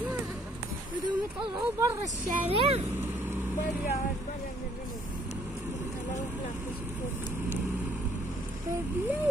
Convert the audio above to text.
بدهم يطلعوه برا الشارع. برا برا من طيب.